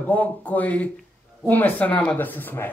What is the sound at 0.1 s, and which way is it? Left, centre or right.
A man's voice, left.